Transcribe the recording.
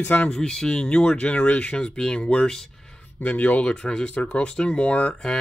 Times we see newer generations being worse than the older transistor, costing more.